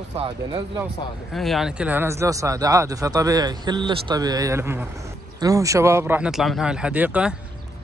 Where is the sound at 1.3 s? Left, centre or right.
Centre.